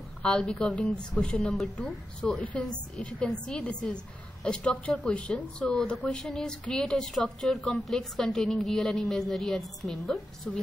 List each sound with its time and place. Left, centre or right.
0.2 s a woman's voice: centre